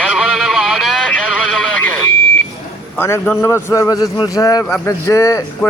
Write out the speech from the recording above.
এরপরে যাবো 8-এ, এরপরে যাবো 1-এ। অনেক ধন্যবাদ সুপারভাইজার ইসমাইল সাহেব, আপনি যে।